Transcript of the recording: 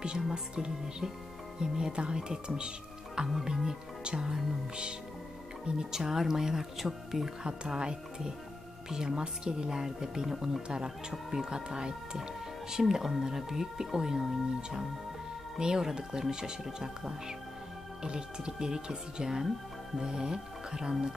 Pijamaskelileri yemeğe davet etmiş ama beni çağırmamış. Beni çağırmayarak çok büyük hata etti. Pijamaskeliler de beni unutarak çok büyük hata etti. Şimdi onlara büyük bir oyun oynayacağım. Neye uğradıklarını şaşıracaklar. Elektrikleri keseceğim ve karanlık.